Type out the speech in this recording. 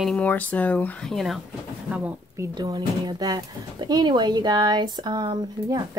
Anymore, so you know, I won't be doing any of that. But anyway, you guys, yeah,